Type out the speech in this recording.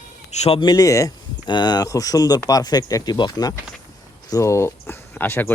সব মিলিয়ে খুব সুন্দর পারফেক্ট একটি বকনা। তো আশা করি।